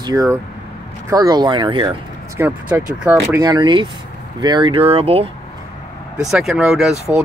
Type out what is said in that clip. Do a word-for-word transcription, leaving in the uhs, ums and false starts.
Your cargo liner here. It's gonna protect your carpeting underneath. Very durable. The second row does fold.